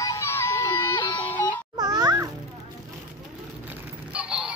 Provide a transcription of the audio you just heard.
Bố.